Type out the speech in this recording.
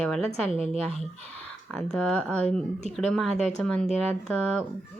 देवाला चाललेली आहे. आता तिकडे महादेवाच्या मंदिरात.